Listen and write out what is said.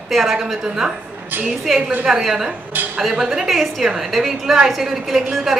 തയ്യാറാക്കാൻ പറ്റുന്ന ഈസി ആയിട്ടുള്ളൊരു കറിയാണ്. അതേപോലെ തന്നെ ടേസ്റ്റിയാണ്. എന്റെ വീട്ടിൽ ആഴ്ചയിൽ ഒരിക്കലെങ്കിലും ഇത് കറി.